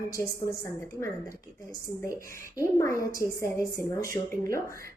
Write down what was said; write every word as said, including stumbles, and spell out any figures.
చేసుకున్న సంగతి మనందరికీ తెలిసిందే. ఏం మాయా చేసావే సినిమా షూటింగ్లో.